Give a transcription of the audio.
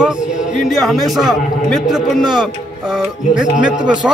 India हमेशा मित्रपूर्ण मित्र।